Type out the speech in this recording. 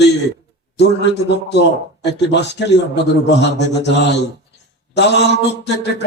দুর্নীতিমুক্ত একটি বাঁশখালী আপনাদের উপহার দিতে চাই, দালাল মুক্ত একটি।